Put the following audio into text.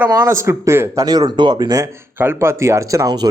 Script Thaniyoruvan 2 அப்படின்னு கல்பாத்தி அர்ச்சனாவும்.